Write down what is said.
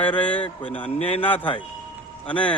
રહે, કોઈને અન્યાય ના થાય અને.